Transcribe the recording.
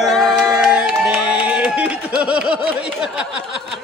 Birthday to you.